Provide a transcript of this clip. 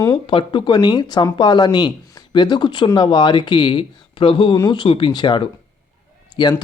పట్టుకొని చంపాలని వెదుకుచున్న వారికి ప్రభువును చూపించాడు. ఎంత